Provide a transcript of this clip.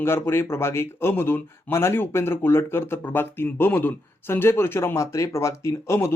शृंगारपुरे, प्रभाग 1 अ मधून मनाली उपेंद्र कोल्हटकर, तर प्रभाग 3 ब मधून संजय परशुराम म्हात्रे, प्रभाग 3 अ मधून.